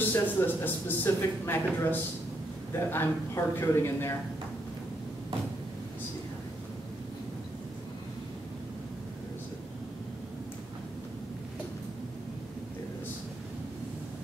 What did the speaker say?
Sets a specific MAC address that I'm hard coding in there. Let's see here. Where is it? There it is.